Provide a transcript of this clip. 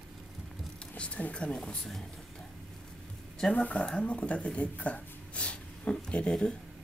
下に紙こすられとった。邪魔か、ハンモックだけでっか。うん、出れる？